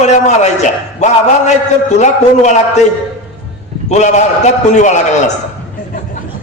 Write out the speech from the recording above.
गोळ्या मारायच्या. बाबा नाही तर तुला कोण वळखते? तुला भारतात कोणी वळखलं नसतं.